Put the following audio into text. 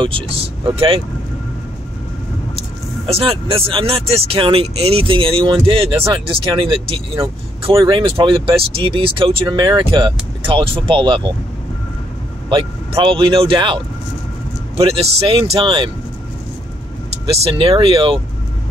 Coaches, okay? I'm not discounting anything anyone did. That's not discounting that, Corey Raymond is probably the best DB's coach in America at college football level. Like, probably no doubt. But at the same time, the scenario